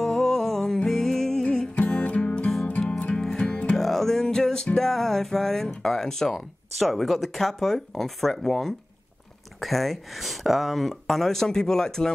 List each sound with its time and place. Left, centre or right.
0.0 s music: centre
1.4 s music: centre
5.8 s speech: centre
6.3 s speech: centre